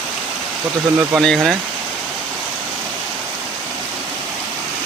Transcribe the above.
কত সুন্দর পানি এখানে।